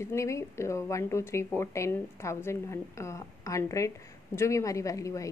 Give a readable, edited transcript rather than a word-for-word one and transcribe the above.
जितनी भी 1 2 3 4 10 1000 100 जो भी हमारी वैल्यू आई।